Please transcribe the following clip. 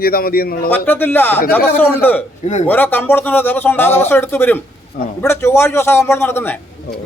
ചെയ്താൽ മതി എന്നുള്ളത് പറ്റത്തില്ല. ദിവസമുണ്ട്, ഓരോ കമ്പോളത്തിനുള്ള ദിവസമുണ്ട്. ആ ദിവസം എടുത്തു വരും. ഇവിടെ ചൊവ്വാഴ്ച ദിവസം കമ്പോളം നടക്കുന്നേ.